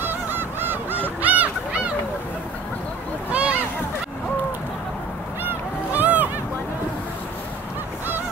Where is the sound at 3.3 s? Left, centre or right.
Right.